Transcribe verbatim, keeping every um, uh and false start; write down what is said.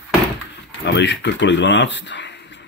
A výška kolik? dvanáct?